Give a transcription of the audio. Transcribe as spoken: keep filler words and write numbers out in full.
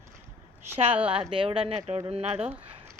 చాలా దేవుడు అనేటోడు ఉన్నాడు.